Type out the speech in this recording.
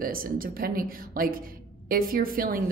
This. And depending, like, if you're feeling